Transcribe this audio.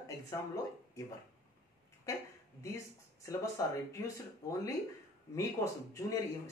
ఎగ్జామ్లో ఇవ్వరు. Okay, these syllabus are reduced only మీకోసం, జూనియర్.